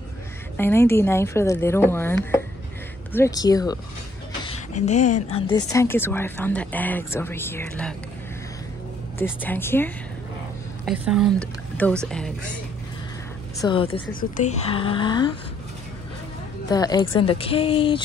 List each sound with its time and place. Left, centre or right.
0.6 s speech: centre
4.5 s a sound: left
5.3 s speech: centre
9.2 s speech: centre
10.9 s a woman's voice: centre
13.6 s speech: centre
16.6 s speech: centre